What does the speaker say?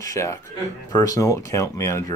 Shack, personal account manager.